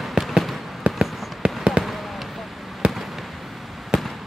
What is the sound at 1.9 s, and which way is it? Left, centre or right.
Fireworks, centre.